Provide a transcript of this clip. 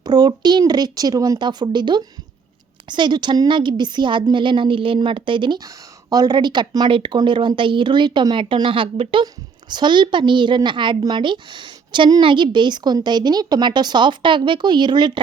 Protein rich ಇರುವಂಥ food ಇದು. So ಇದು ಚೆನ್ನಾಗಿ ಬಿಸಿ ಆದಮೇಲೆ ನಾನು ಇಲ್ಲೇನು ಮಾಡ್ತಾಯಿದ್ದೀನಿ, ಆಲ್ರೆಡಿ ಕಟ್ ಮಾಡಿ ಇಟ್ಕೊಂಡಿರುವಂಥ ಈರುಳ್ಳಿ ಟೊಮ್ಯಾಟೊನ ಹಾಕಿಬಿಟ್ಟು ಸ್ವಲ್ಪ ನೀರನ್ನು ಆ್ಯಡ್ ಮಾಡಿ ಚೆನ್ನಾಗಿ ಬೇಯಿಸ್ಕೊತಾ ಇದ್ದೀನಿ. ಟೊಮ್ಯಾಟೊ ಸಾಫ್ಟ್ ಆಗಬೇಕು, ಈರುಳ್ಳಿ.